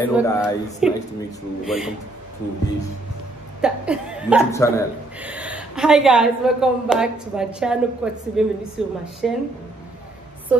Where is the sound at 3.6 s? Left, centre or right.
Centre.